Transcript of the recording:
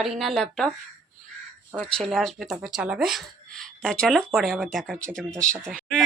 পারি না ল্যাপটপ, ওর ছেলে আসবে তারপর চালাবে। তাই চলো পরে আবার দেখা হচ্ছে তোমাদের সাথে।